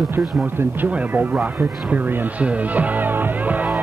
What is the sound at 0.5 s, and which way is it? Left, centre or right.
Speech, right.